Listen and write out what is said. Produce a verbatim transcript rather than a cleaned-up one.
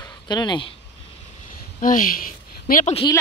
Ganun eh. Ay, may paghila.